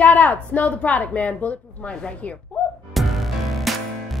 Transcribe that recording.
Shout out, Snow Tha Product, man. Bulletproof Mind right here. Whoop.